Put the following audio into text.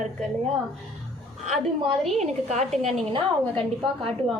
இருக்குது இல்லையா, அது மாதிரி எனக்கு காட்டுங்கன்னீங்கன்னா அவங்க கண்டிப்பாக காட்டுவாங்க.